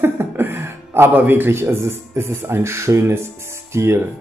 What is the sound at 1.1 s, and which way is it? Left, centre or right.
Speech, right.